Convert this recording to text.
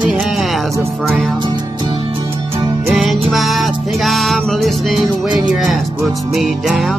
He has a frown. And you might think I'm listening when your ass puts me down.